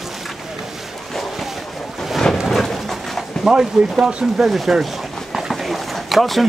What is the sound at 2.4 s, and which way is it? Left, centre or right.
Pigeon, centre.